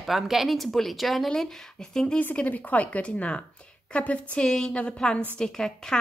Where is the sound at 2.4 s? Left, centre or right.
Left.